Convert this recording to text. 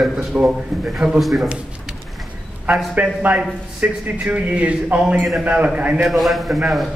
私も感動しています。 I've spent my 62 years only in America. I never left America.